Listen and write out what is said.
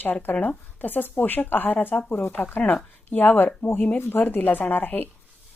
करणं तसंच पोषक आहाराचा पुरवठा करणं यावर मोहिमेत भर दिला जाणार आहे.